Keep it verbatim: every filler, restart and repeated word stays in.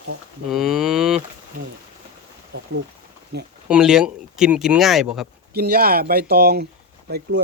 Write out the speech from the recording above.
อืม นี่ ออกลูก มันเลี้ยงกินกินง่ายบ่ครับ กินหญ้าใบตองใบกล้วย